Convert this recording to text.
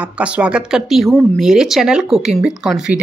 आपका स्वागत करती हूँ मेरे channel cooking with confidence.